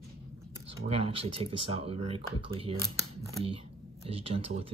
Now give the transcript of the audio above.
So we're gonna actually take this out very quickly here and be as gentle with